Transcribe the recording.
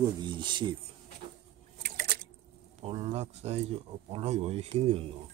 20. 볼락 사이즈, 볼락이 왜 힘이 없노?